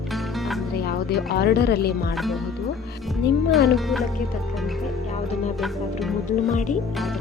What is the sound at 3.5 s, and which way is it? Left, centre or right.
Speech, centre.